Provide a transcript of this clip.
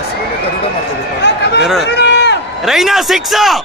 Raina 6.